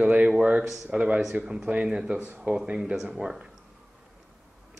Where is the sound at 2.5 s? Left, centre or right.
Centre.